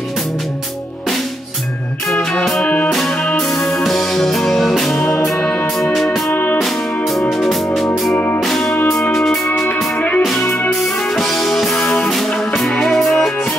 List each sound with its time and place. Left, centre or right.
2.6 s music: left
3.3 s music: centre
6.3 s music: left
6.6 s music: centre
8.1 s music: left
8.4 s music: centre
9.9 s music: left
10.7 s music: centre